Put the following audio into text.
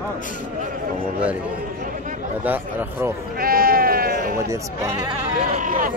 اللهم بارك. هذا راه خروف هو ديال اسبانيا.